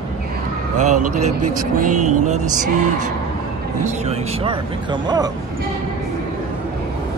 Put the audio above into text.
Wow, look at that big screen, leather seats. This joint sharp, it come up.